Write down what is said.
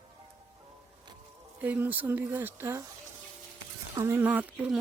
এই মুসম্বি গাছটা আমি মাতপুর।